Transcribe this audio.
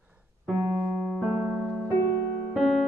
(no speech)